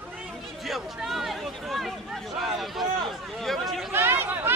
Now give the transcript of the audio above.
Девушка.